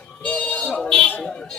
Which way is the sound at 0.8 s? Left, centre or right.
Centre.